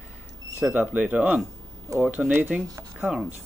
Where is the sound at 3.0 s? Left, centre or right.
Centre.